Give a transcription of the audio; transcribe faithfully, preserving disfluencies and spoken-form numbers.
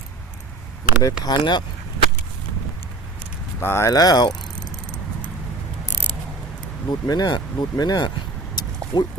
มันไปพันแล้ว ตายแล้ว หลุดไหมเนี่ย หลุดไหมเนี่ย อุ้ย